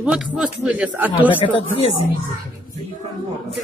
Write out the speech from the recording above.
Вот хвост вылез, а то что? Так это две змеи.